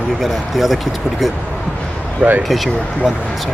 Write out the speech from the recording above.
The other kid's pretty good. Right. In case you were wondering. So.